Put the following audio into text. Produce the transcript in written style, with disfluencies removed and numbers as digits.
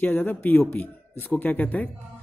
किया जाता है? पीओपी। इसको क्या कहते हैं?